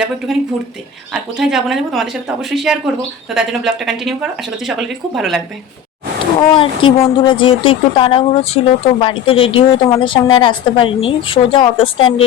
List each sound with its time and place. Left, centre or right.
0.3 s speech: centre
6.5 s speech: left